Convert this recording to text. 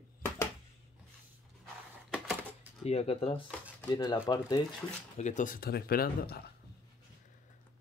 Y acá atrás viene la parte ecchi, la que todos están esperando.